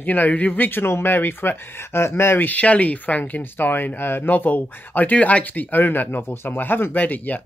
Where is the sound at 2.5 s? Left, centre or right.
Left.